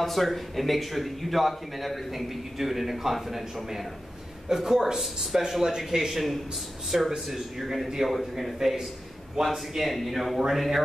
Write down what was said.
Counselor and make sure that you document everything, but you do it in a confidential manner. Of course, special education services you're going to deal with, you're going to face. Once again, you know, we're in an era.